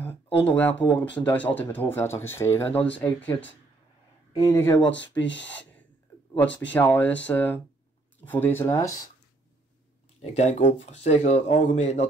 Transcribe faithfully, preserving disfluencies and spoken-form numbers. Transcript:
Onderwerpen worden op zijn Duits altijd met hoofdletter geschreven. En dat is eigenlijk het enige wat, spe wat speciaal is uh, voor deze les. Ik denk op zich dat het algemeen dat.